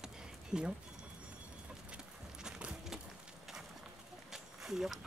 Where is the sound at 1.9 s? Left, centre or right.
Centre.